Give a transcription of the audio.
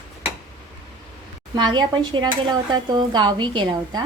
मागे आपण शिरा केला होता तो गावी केला होता.